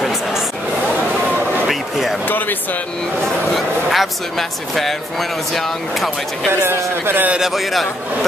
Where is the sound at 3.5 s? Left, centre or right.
Centre.